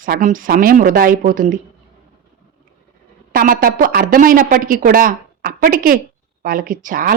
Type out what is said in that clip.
సగం సమయం వృధా అయిపోతుంది. తమ తప్పు అర్థమైనప్పటికీ కూడా అప్పటికే వాళ్ళకి చాలా.